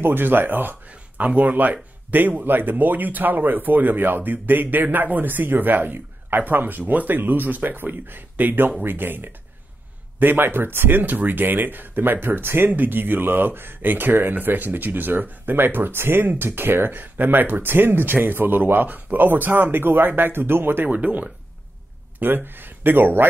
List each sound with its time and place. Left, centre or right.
0.0 s speech: right
22.2 s speech: right